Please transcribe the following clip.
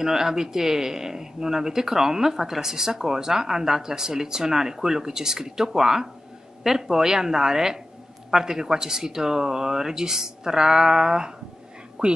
Non avete Chrome, fate la stessa cosa, andate a selezionare quello che c'è scritto qua, per poi andare, a parte che qua c'è scritto registra, qui.